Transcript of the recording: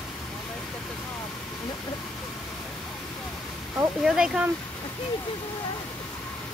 Almost at the top. Oh, here they come.